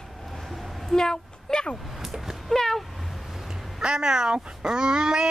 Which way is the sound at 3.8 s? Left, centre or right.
Centre.